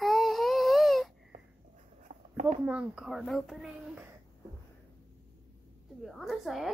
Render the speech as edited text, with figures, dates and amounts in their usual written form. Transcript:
Pokemon card opening. To be honest, I